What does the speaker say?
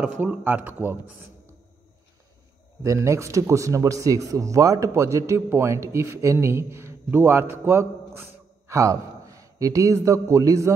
Powerful earthquakes. Then next question number 6. What positive point, if any, do earthquakes have? It is the collision.